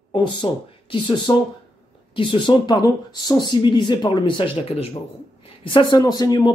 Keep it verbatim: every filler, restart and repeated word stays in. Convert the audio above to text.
On sent, qui se sent, qui se sentent, pardon, sensibilisés par le message d'Akadosh Baruch Hu. Et ça, c'est un enseignement.